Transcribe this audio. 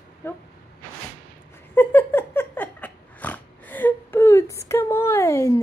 Nope. Boots, come on.